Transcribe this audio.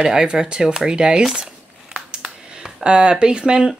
It over 2 or 3 days. Beef mint.